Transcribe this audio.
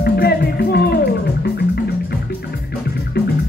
Baby Food.